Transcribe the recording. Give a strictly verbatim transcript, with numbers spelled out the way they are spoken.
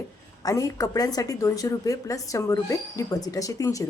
आणि कपड्यांसाठी दोनशे रुपये प्लस शंभर रुपये डिपॉझिट असे तीनशे.